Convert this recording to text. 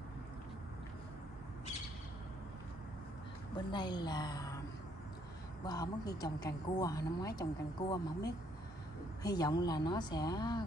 Bên đây là bữa hổm mất đi trồng càng cua, hồi năm ngoái trồng càng cua mà không biết, hy vọng là nó sẽ.